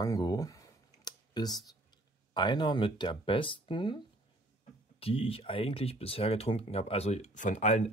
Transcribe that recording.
Mango ist einer mit der besten, die ich eigentlich bisher getrunken habe. Also von allen.